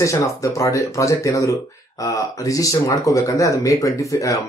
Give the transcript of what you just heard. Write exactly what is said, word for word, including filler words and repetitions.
Of the project ಏನಾದ್ರು register ಮಾಡ್ಕೋಬೇಕಂದ್ರೆ ಅದು May twenty.